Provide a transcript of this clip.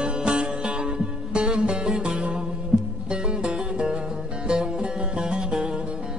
(no speech)